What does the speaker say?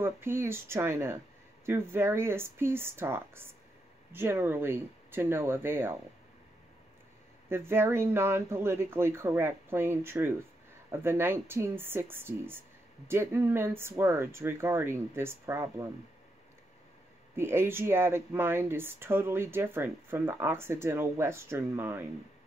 Appease China through various peace talks, generally to no avail. The very nonpolitically correct plain truth of the 1960s didn't mince words regarding this problem. The Asiatic mind is totally different from the Occidental Western mind.